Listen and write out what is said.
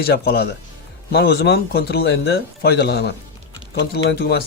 Tejab qoladi. Men o'zim ham Ctrl N ni foydalanaman. Ctrl N tugmasi.